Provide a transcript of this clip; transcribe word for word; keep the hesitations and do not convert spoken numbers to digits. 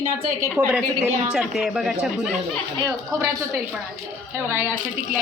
एक एक खोबऱ्याचं तेल विचारते बघा छकुली. हे खोबऱ्याचं तेल पण आहे. हे बघा, हे असे टिकल्या.